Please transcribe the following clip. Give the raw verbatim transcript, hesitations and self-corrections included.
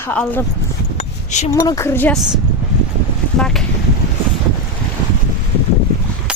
Aldım. Şimdi bunu kıracağız. Bak.